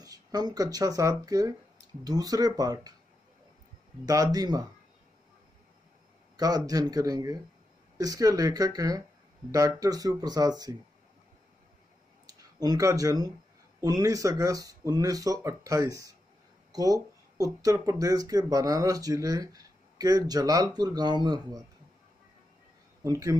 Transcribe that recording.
हम कक्षा 7 के दूसरे पाठ दादी माँ का अध्ययन करेंगे। इसके लेखक हैं डॉक्टर शिव प्रसाद सिंह। उनका जन्म 19 अगस्त 1928 को उत्तर प्रदेश के बनारस जिले के जलालपुर गांव में हुआ था। उनकी